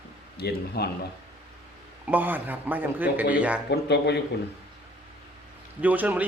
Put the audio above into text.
เย็นฮ้อนบ่ บ่ฮ้อนครับ มายามคืนก็ดีอย่าง ฝนตกบ่อยู่พุ้น อยู่ชลบุรี